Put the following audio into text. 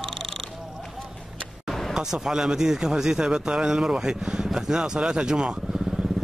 قصف على مدينة كفر زيتا بالطيران المروحي أثناء صلاة الجمعة.